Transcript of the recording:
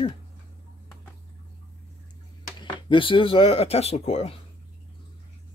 This is a Tesla coil.